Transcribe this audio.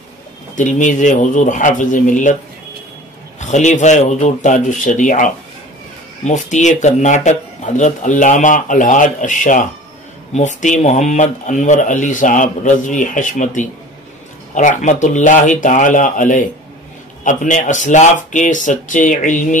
तिलमीज़ हुज़ूर हाफ़िज़ मिल्लत, खलीफ़ा हुज़ूर ताजुश्शरिया, मुफ्ती कर्नाटक हज़रत अल्लामा अलहाज अशाह मुफ्ती मोहम्मद अनवर अली साहब रज़वी हशमती रहमतुल्लाहि ताला अलैह अपने असलाफ के सच्चे इल्मी।